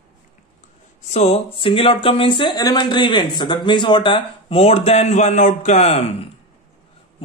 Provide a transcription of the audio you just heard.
So single outcome means elementary events. That means what? More than one outcome.